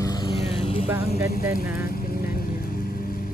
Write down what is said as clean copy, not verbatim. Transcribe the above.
Yan, di ba ang ganda na? Tingnan niyo.